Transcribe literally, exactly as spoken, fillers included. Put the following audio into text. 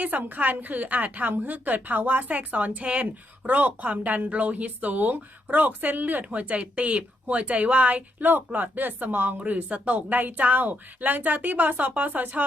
ที่สำคัญคืออาจทำให้เกิดภาวะแทรกซ้อนเช่น โรคความดันโลหิตสูง โรคเส้นเลือดหัวใจตีบ หัวใจวาย โรคหลอดเลือดสมองหรือสโตรกได้เจ้า หลังจากที่บสปสช.